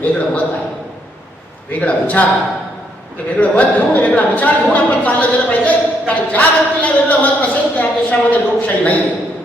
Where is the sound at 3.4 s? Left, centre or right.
Left.